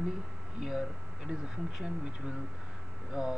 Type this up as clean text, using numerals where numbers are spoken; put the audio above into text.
Here it is a function which will